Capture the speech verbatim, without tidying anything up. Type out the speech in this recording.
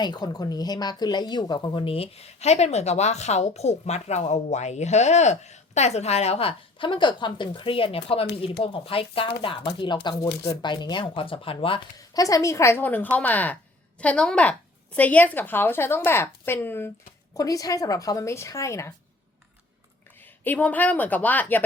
คนคนนี้ให้มากขึ้นและอยู่กับคนคนนี้ ให้เป็นเหมือนกับว่าเขาผูกมัดเราเอาไว้เฮ้อแต่สุดท้ายแล้วค่ะ ถ้ามันเกิดความตึงเครียดเนี่ยพอมันมีอิทธิพลของไพ่เก้าดาบบางทีเรากังวลเกินไปในแง่ของความสัมพันธ์ว่า ถ้าฉันมีใครสักคนหนึ่งเข้ามา ฉันต้องแบบ say yes กับเขาฉันต้องแบบเป็นคนที่ใช่สำหรับเขามันไม่ใช่นะ อิทธิพลไพ่มันเหมือนกับว่าอย่าไป